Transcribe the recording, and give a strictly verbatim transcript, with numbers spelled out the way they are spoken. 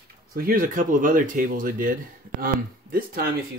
So here's a couple of other tables I did. Um, this time, if you